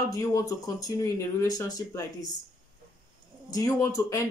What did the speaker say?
Do you want to continue in a relationship like this? Do you want to end?